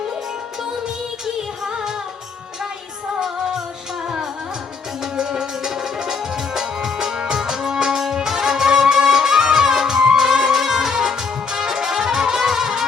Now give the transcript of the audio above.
তুমি কি হারাইছ সাথী রে?